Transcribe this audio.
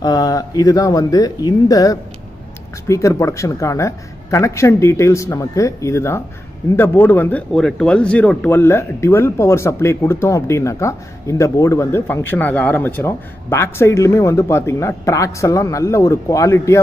இதுதான் வந்து இந்த ஸ்பீக்கர் ப்ரொடக்ஷனுக்கான கனெக்ஷன் டீட்டெயில்ஸ் நமக்கு இதுதான். இந்த போர்டு வந்து ஒரு 12-0-12 dual power supply கொடுத்தோம் அப்படின்னாக்கா இந்த போர்டு வந்து ஃபங்க்ஷன் ஆக ஆரம்பிச்சிடும். பேக் சைட்லுமே வந்து பார்த்தீங்கன்னா ட்ராக்ஸ் எல்லாம் நல்ல ஒரு குவாலிட்டியாக.